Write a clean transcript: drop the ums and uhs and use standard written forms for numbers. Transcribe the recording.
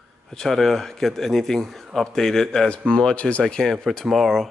I try to get anything updated as much as I can for tomorrow.